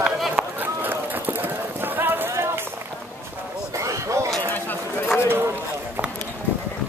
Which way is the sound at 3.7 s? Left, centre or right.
Right.